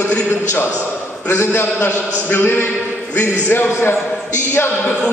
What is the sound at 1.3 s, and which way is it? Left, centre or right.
A man's voice, left.